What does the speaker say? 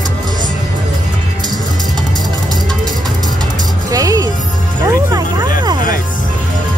Jeez. Oh my God. Yeah, nice.